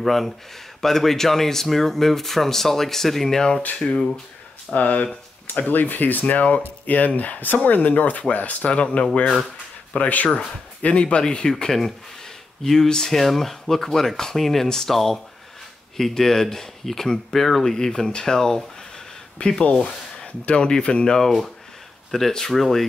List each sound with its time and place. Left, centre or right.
0.0 s speech: centre
3.6 s speech: left
9.2 s speech: centre
9.9 s speech: left; by 22.8 s centre